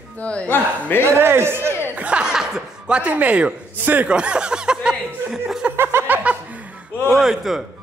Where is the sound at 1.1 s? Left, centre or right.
Right.